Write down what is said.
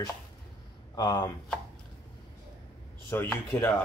So you could